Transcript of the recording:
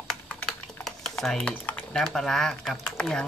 ใส่น้ำปลาร้ากับอิหยัง